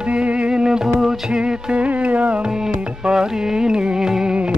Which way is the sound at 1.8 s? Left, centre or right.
Right.